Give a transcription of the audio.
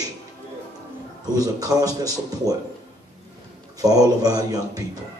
Who is a constant support for all of our young people.